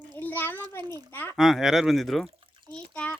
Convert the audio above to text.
ಇಲ್ಲಿ ರಾಮ ಬಂದಿದ್ದ. ಹಾಂ, ಯಾರ್ಯಾರು ಬಂದಿದ್ರು? ಸೀತಾ.